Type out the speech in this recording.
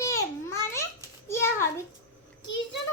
মানে ইয়ে হবে কি যেন।